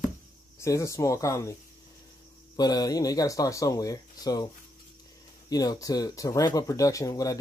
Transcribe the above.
So it's a small colony, but you know, you got to start somewhere. So, you know, to ramp up production, what I